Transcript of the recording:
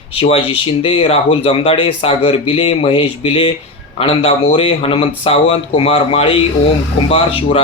Shivaji Shinde, Rahul Jamdade, Sagar Bile, Mahesh Bile, Ananda More, Hanumant Sawant, Kumar Mali, Om Kumbhar, Shivraj.